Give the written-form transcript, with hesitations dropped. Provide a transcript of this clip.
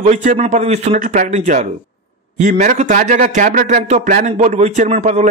Vice chairman పదవి ఇస్తున్నట్లు ప్రకటించారు. ఈ మేరకు తాజాగా cabinet ర్యాంక్తో planning board vice chairman పదవిలో